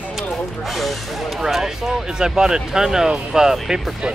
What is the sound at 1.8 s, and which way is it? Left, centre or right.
Speech, centre.